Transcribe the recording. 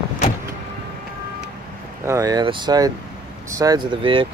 Oh yeah, the sides of the vehicle.